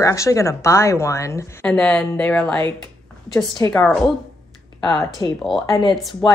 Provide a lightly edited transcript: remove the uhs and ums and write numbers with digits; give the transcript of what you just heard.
We're actually gonna buy one. And then they were like, just take our old table, and it's white.